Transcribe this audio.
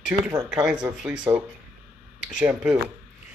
Two different kinds of flea soap, shampoo.